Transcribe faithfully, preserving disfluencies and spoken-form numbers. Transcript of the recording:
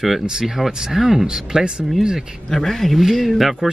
To it and see how it sounds. Play some music. All right, here we go. Now, of course,